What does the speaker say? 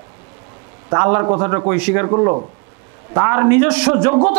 তা আল্লাহর কথাটা কই স্বীকার করলো? তার নিজস্ব যোগ্যতা।